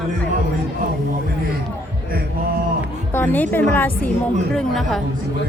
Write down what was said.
เลยเว้าเล่นเว้าหัวไปแน่แต่พอ ตอนนี้เป็นเวลา4โมงครึ่งนะคะ ผมสิบ่ได้